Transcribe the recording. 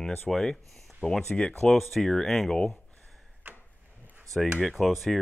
In this way, but once you get close to your angle, say you get close here.